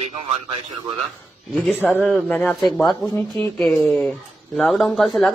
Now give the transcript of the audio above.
15 Sargodha. जी जी sir, मैंने आपसे एक बात पूछनी थी कि लॉकडाउन कल से लग।